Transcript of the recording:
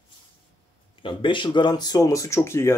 Yani 5 yıl garantisi olması çok iyi.